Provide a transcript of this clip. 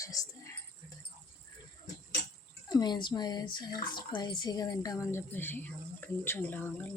చేస్తే మేము స్పైసీగా తింటామని చెప్పేసి కొంచెం లవంగాలు.